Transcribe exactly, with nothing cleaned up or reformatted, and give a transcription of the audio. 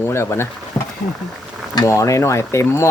แล้วปะนะ หม้อน้อยๆเต็มหม้อ